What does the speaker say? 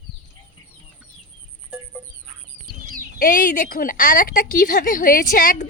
এই দেখুন আর একটা কিভাবে হয়েছে, একদম।